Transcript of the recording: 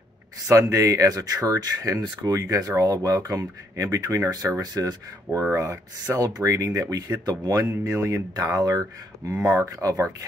Sunday as a church in the school. You guys are all welcome in between our services. We're celebrating that we hit the $1 million mark of our